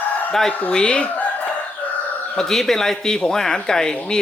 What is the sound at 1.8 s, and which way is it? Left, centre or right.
Chicken, left.